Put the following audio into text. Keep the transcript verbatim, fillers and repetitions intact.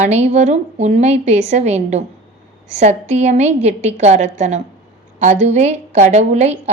அனைவரும் உண்மை பேச வேண்டும். சத்தியமே கெட்டிக்காரத்தனம். அதுவே கடவுளை.